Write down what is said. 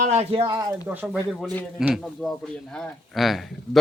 রাখিয়া দর্শক ভাইদের বলি, এদের জন্য দোয়া করিয়েন, হ্যাঁ। হ্যাঁ।